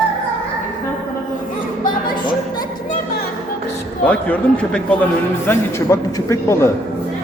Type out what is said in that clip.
Baba, şuradakine bak babişko. Bak, gördün mü, köpek balığını önümüzden geçiyor. Bak, bu köpek balığı.